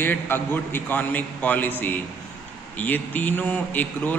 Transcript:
A good economic policy. ये तीनों एक रोल।